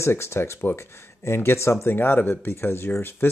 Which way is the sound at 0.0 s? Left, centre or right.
Left.